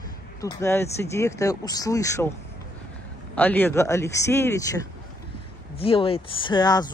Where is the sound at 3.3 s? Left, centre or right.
Centre.